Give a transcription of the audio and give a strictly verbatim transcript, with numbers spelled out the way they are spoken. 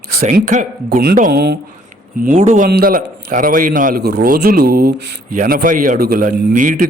శంఖ గుండం మూడు వందల అరవై నాలుగు రోజులు ఎనభై అడుగుల నీటి.